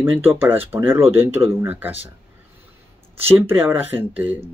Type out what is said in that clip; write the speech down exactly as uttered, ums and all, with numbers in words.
Alimento para exponerlo dentro de una casa. Siempre habrá gente.